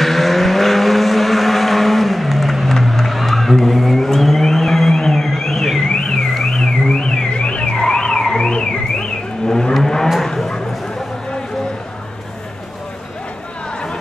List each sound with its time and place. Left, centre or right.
0.0 s vehicle: centre
5.9 s car alarm: centre
6.3 s a sound: centre
7.7 s car alarm: centre
9.5 s vehicle: centre
10.2 s bow-wow: centre